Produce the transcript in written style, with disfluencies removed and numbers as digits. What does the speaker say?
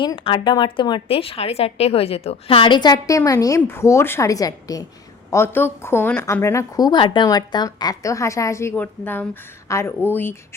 আড্ডা মারতে মারতে 4:30 হয়ে যেত। 4:30 মানে ভোর 4:30। অতক্ষণ আমরা না খুব আড্ডা মারতাম, এত হাসাহাসি করতাম। আর ওই।